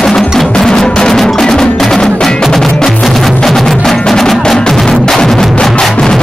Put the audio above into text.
(no speech)